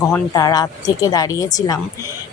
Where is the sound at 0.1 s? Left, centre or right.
Centre.